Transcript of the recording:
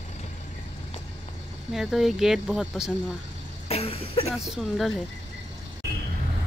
मेरा तो ये गेट बहुत पसंद हुआ, इतना सुंदर है।